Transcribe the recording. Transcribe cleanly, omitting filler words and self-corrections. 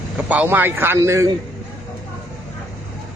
กระเป๋ามาอีกคันหนึ่ง